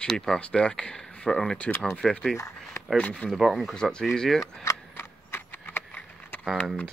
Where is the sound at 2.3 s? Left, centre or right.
Left.